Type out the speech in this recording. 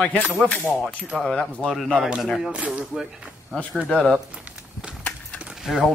Like hitting the wiffle ball. Uh-oh, that one's loaded another one in there. Else go real quick. I screwed that up. Here, hold.